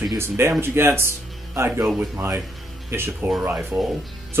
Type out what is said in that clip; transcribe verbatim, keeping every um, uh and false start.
Do some damage against, I'd go with my Ishapore rifle. So